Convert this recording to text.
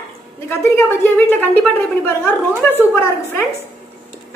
இந்த கத்திரிக்காய் பஜ்ஜியை வீட்டில் கண்டிப்பாக ட்ரை பண்ணி பாருங்க, ரொம்ப சூப்பராக இருக்கு ஃப்ரெண்ட்ஸ்.